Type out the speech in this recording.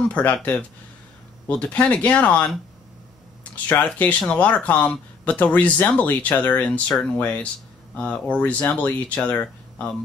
Productive will depend again on stratification in the water column, but they'll resemble each other in certain ways, or resemble each other.